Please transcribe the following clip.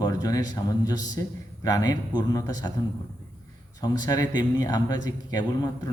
বর্জনের সামঞ্জস্যে প্রাণের পূর্ণতা সাধন ঘটবে। সংসারে তেমনি আমরা যে কেবলমাত্র।